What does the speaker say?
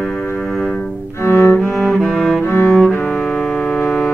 (no speech)